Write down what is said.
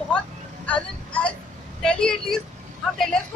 बहुत as Delhi at least हम दिल्ली को।